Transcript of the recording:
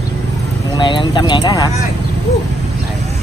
Con này 100.000 cái hả?